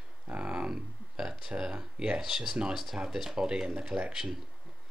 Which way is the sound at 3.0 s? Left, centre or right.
Right.